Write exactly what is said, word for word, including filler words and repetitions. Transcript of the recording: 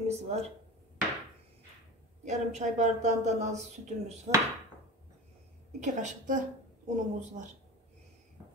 Var. Yarım çay bardağından az sütümüz var. İki kaşık da unumuz var.